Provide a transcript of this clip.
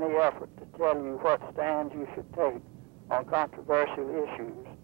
Any effort to tell you what stands you should take on controversial issues.